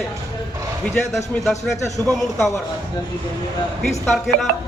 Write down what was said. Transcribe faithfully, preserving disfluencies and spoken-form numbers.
विजयादशमी दसऱ्याच्या शुभमुहूर्तावर तीस तारखेला.